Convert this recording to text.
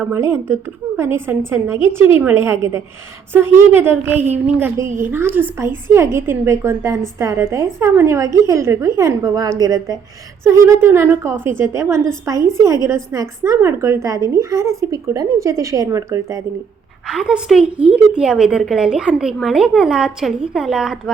ಮಳೆ ಅಂತೂ ತುಂಬಾ ಸಣ್ಣ ಸಣ್ಣಾಗಿ ಚಿಡಿ ಮಳೆ ಆಗಿದೆ. ಸೊ ಈ ವೆದರ್ಗೆ ಈವ್ನಿಂಗಲ್ಲಿ ಏನಾದರೂ ಸ್ಪೈಸಿಯಾಗಿ ತಿನ್ನಬೇಕು ಅಂತ ಅನಿಸ್ತಾ ಇರುತ್ತೆ. ಸಾಮಾನ್ಯವಾಗಿ ಎಲ್ರಿಗೂ ಈ ಅನುಭವ ಆಗಿರುತ್ತೆ. ಸೊ ಇವತ್ತು ನಾನು ಕಾಫಿ ಜೊತೆ ಒಂದು ಸ್ಪೈಸಿ ಆಗಿರೋ ಸ್ನ್ಯಾಕ್ಸ್ನ ಮಾಡ್ಕೊಳ್ತಾ ಇದ್ದೀನಿ. ಆ ರೆಸಿಪಿ ಕೂಡ ನಿಮ್ಮ ಜೊತೆ ಶೇರ್ ಮಾಡ್ಕೊಳ್ತಾ ಇದ್ದೀನಿ. ಆದಷ್ಟು ಈ ರೀತಿಯ ವೆದರ್ಗಳಲ್ಲಿ, ಅಂದರೆ ಮಳೆಗಾಲ, ಚಳಿಗಾಲ ಅಥವಾ